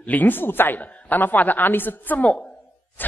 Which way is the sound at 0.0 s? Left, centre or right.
Left.